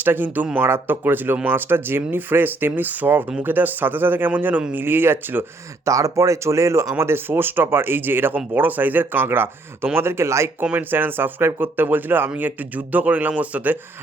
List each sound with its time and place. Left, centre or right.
0.0 s speech: right
5.8 s speech: right
6.9 s speech: right
10.8 s speech: right